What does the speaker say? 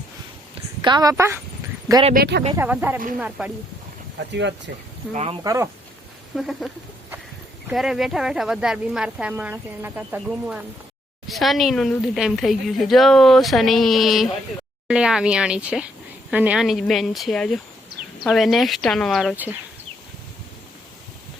કા બાપા, ઘરે બેઠા બેઠા વધારે બીમાર પડીએ. સાચી વાત છે, કામ કરો. ઘરે બેઠા બેઠા વધારે બીમાર થાય માણસ, એના કરતા ઘૂમવાનું. શનિનું દૂધ ટાઈમ થઈ ગયું છે. જો શનિ એટલે આવી આણી છે અને આની જ બેન છે આ. જો, હવે નેક્સ્ટ આનો વારો છે.